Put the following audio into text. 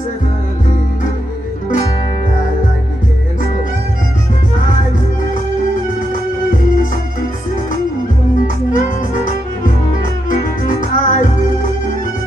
That life began slow. I wish I could see you one time. I wish.